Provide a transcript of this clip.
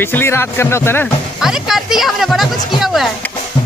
पिछली रात करना होता है ना। अरे कर दिया हमने, बड़ा कुछ किया हुआ है।